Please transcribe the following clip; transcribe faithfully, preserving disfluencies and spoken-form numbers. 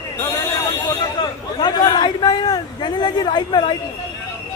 Sir right में है ना जेनेलिया जी, राइट में, राइट में।